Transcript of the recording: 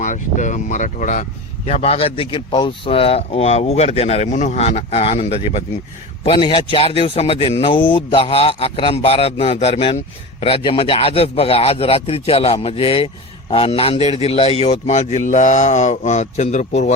महाराष्ट्र, मराठवाडा ह्या भागात देखील पाऊस उघड देणार आहे, म्हणून हा आनंदाची बातमी. पण ह्या 4 दिवसामध्ये 9, 10, 11, 12 दरम्यान राज्यामध्ये आजच बघा, आज रात्रीच्याला म्हणजे नांदेड जिल्हा, यवतमाळ जिल्हा, चंद्रपूर.